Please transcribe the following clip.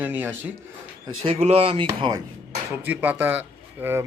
নিয়ে আসি, সেগুলো আমি খাওয়াই। সবজির পাতা।